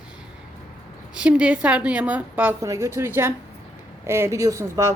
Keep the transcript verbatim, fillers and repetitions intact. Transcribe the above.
Şimdi sardunyamı balkona götüreceğim. Ee, biliyorsunuz balkon.